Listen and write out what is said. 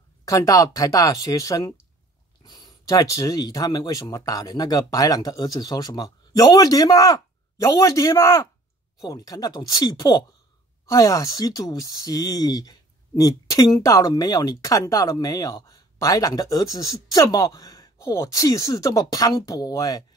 看到台大学生在质疑他们为什么打人，那个白朗的儿子说什么？有问题吗？有问题吗？哦，你看那种气魄，哎呀，习主席，你听到了没有？你看到了没有？白朗的儿子是这么，嚯，气势这么磅礴哎。